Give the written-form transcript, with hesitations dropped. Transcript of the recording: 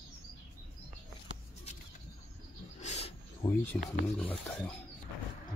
보이진 않는 것 같아요.